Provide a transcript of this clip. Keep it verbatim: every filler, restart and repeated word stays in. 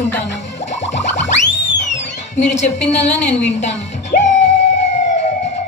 ఉంటాను. మీరు చెప్పిందల్లా నేను వింటాను.